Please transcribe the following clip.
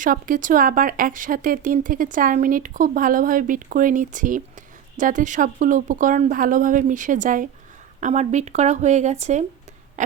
সব কিছু আবার একসাথে 3 থেকে 4 মিনিট খুব ভালোভাবে বিট করে নিচ্ছি, যাতে সবগুলো উপকরণ ভালোভাবে মিশে যায়। আমার বিট করা হয়ে গেছে।